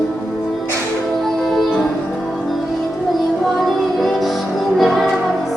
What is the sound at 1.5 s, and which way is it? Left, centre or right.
Music, centre.